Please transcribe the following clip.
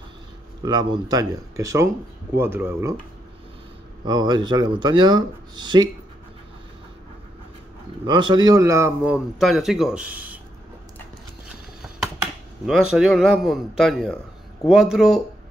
La montaña, que son 4 euros. Vamos a ver si sale la montaña. Sí. No ha salido la montaña, chicos. No ha salido la montaña. 4.